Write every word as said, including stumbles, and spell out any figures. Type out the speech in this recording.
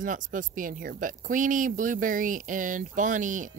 Not supposed to be in here, but Queenie, Blueberry, and Bonnie.